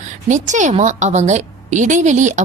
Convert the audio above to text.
நிச்சயமா அவங்க இடைவெளி.